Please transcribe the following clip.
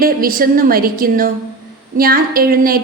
വിശന്നു മരിക്കുന്നു. ഞാൻ എഴുന്നേറ്റ്.